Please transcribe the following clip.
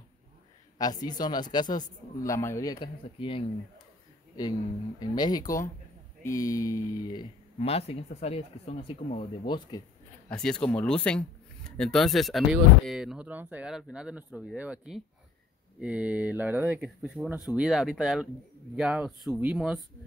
Así son las casas, la mayoría de casas aquí en México, y más en estas áreas que son así como de bosque. Así es como lucen. Entonces, amigos, nosotros vamos a llegar al final de nuestro video aquí. La verdad es que fue una subida. Ahorita ya subimos.